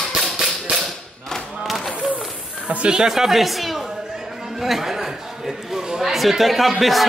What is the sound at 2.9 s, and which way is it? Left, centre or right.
A man's voice, centre.